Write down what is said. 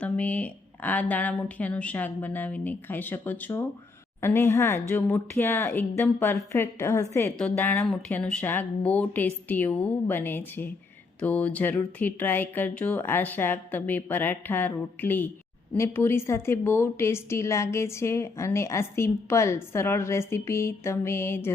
તમે આ દાણા મુઠિયાનું શાક બનાવીને ખાઈ શકો છો. અને હા, જો મુઠિયા એકદમ પરફેક્ટ હશે તો દાણા મુઠિયાનું શાક બહુ ટેસ્ટી એવું બને છે. તો જરૂરથી ટ્રાય કરજો. આ શાક તમે પરાઠા, રોટલી ને પૂરી સાથે બહુ ટેસ્ટી લાગે છે અને આ સિમ્પલ સરળ રેસીપી તમે.